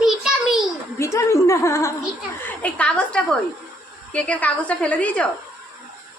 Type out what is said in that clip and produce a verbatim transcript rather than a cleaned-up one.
Vitamin. Vitamin না। এই কাগজটা কই? কেকের কাগজটা ফেলে দিয়েছো?